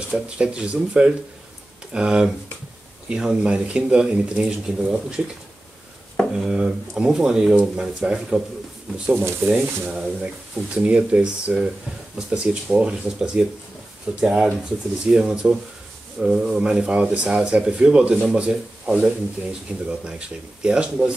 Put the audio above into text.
Städtisches Umfeld. Ich habe meine Kinder in den italienischen Kindergarten geschickt. Am Anfang habe ich ja meine Zweifel gehabt, so meine Bedenken, also, funktioniert das, was passiert sprachlich, was passiert sozial, Sozialisierung und so. Und meine Frau hat das auch sehr befürwortet und dann haben wir sie alle in den italienischen Kindergarten eingeschrieben. Die ersten, was